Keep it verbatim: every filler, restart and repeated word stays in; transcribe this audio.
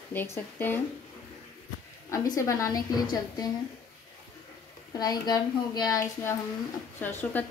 देख सकते हैं। अब इसे बनाने के लिए चलते हैं। कढ़ाई गर्म हो गया है, इसमें हम सरसों का।